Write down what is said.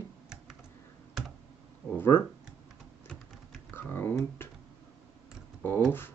over count of.